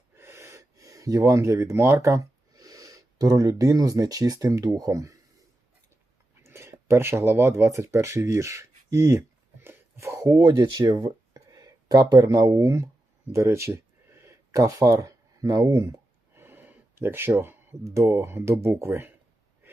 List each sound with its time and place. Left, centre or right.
0.2 s speech: right
6.4 s speech: right
10.7 s speech: right
13.3 s speech: right
16.3 s gasp: right
17.8 s speech: right